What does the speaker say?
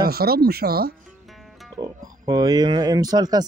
خراب میشه. خب، امسال کس.